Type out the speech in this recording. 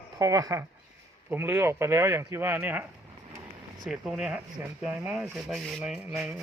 เพราะว่า ผมรื้อออกไปแล้วอย่างที่ว่าเนี่ยฮะ เศษพวกนี้ฮะเศษใจไม้เศษอะไรอยู่ใน